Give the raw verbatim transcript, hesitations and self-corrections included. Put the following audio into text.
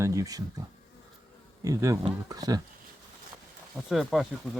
Дівчинка. Іде вулик. Все. Оце я пасіку.